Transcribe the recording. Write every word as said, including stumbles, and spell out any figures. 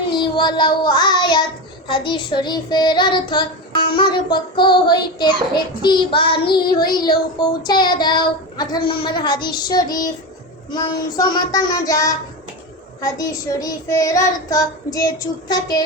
ওয়ালাউ আয়াত। হাদিস শরীফের অর্থ, আমার পক্ষ হইতে একটি বাণী হইলেও পৌঁছায়া দাও। আঠারো নম্বর হাদিস শরীফ, মান সামাতা নাজা। হাদিস শরীফের অর্থ, যে চুপ থাকে।